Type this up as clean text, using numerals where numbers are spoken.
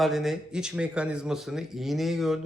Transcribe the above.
Halini, iç mekanizmasını, iğneyi gördüm.